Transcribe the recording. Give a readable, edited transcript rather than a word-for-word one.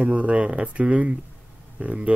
Summer afternoon, and